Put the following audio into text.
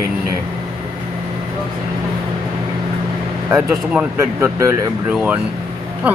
I just wanted to tell everyone.